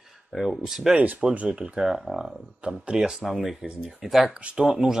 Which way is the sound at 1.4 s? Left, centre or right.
Centre.